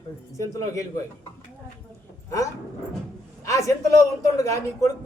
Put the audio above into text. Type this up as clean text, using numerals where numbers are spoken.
చింతలోకి వెళ్ళిపోయి ఆ చింతలో ఉంటుండగా నీ కొడుకు.